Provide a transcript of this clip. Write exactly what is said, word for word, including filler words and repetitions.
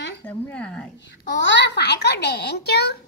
Đúng rồi. Ủa, phải có điện chứ.